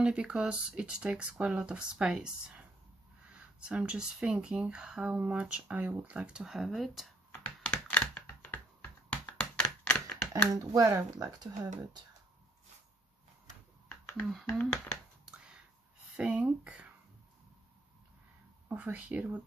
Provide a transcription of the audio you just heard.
Only because it takes quite a lot of space. So I'm just thinking how much I would like to have it and where I would like to have it. Think over here would